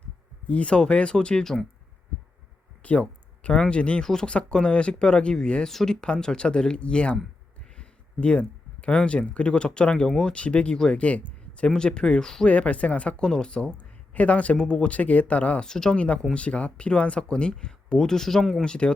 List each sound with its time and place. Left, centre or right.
0.4 s speech: left
2.8 s speech: left
4.0 s speech: centre
4.3 s speech: left
10.1 s speech: centre
10.3 s speech: left
11.7 s speech: centre
12.5 s speech: left
13.2 s speech: centre
14.1 s speech: left
15.6 s speech: centre